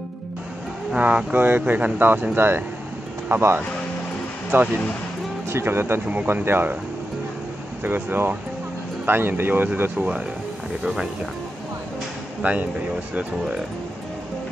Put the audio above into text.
那各位可以看到，现在他把造型气球的灯全部关掉了。这个时候，单眼的优势就出来了，来给各位看一下，单眼的优势就出来了。